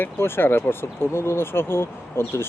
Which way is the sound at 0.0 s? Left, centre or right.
Left.